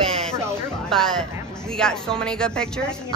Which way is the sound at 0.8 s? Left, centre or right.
Centre.